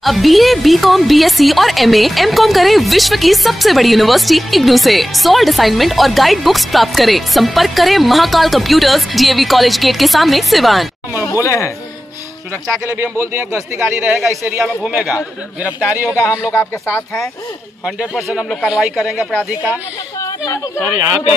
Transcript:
अब BA, BCom, BSc और MA, MCom करें विश्व की सबसे बड़ी यूनिवर्सिटी इग्नू से। सॉल्ड असाइनमेंट और गाइड बुक्स प्राप्त करें। संपर्क करें Mahakal computers, DAV college gate के सामने, सिवान। हम बोले हैं सुरक्षा के लिए भी हम बोल दिए, गश्ती गाड़ी रहेगा, इस एरिया में घूमेगा, गिरफ्तारी होगा, हम लोग आपके साथ हैं, 100% हम लोग कार्रवाई करेंगे अपराधी का। सर यहाँ पे।